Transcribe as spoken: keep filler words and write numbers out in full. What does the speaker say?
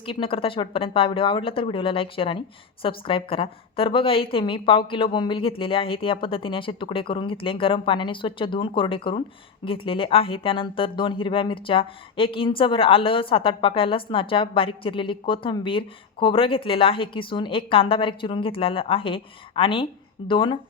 Skip न करता शेवटपर्यंत पहा. व्हिडिओ आवडला तर व्हिडिओला लाईक, शेअर आणि सबस्क्राईब करा. तर बघा, इथे मी पाव किलो बोंबील घेतलेले आहेत. या पद्धतीने असे तुकडे करून घेतले, गरम पाण्याने स्वच्छ धुवून कोरडे करून घेतलेले आहे. त्यानंतर दोन हिरव्या मिरच्या, एक इंचभर आलं, सात आठ पाकळ्या लसणाच्या, बारीक चिरलेली कोथिंबीर, खोबरं घेतलेलं आहे किसून, एक कांदा बारीक चिरून घेतलेला आहे आणि दोन.